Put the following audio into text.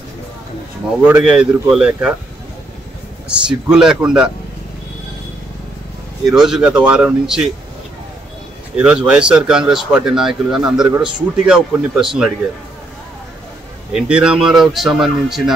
మొగోడుగా ఎదుర్కోలేక సిగ్గు లేకుండా ఈరోజు గత వారం నుంచి ఈరోజు వైఎస్ఆర్ కాంగ్రెస్ పార్టీ నాయకులు కానీ అందరూ కూడా సూటిగా కొన్ని ప్రశ్నలు అడిగారు. ఎన్టీ రామారావుకి సంబంధించిన